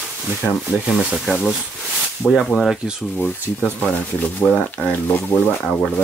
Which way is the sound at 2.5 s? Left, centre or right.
Centre.